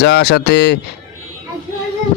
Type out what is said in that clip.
যাওয়ার সাথে।